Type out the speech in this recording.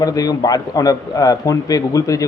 দেখবেন আমরা PhonePe, Google pay যে।